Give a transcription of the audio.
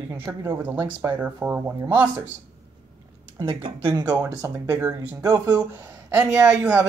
You can tribute over the Link Spider for one of your monsters. And then go into something bigger using Gofu. And yeah, you have